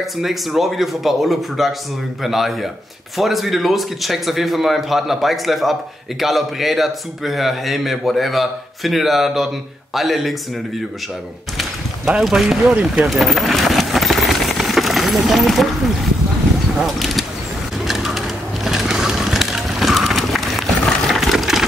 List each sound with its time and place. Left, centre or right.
0.0 s speech: centre
11.5 s a sound: centre
12.7 s speech: centre
13.1 s vehicle: centre
16.7 s speech: centre
17.8 s a sound: centre